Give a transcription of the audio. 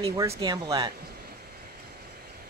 Where's Gamble at?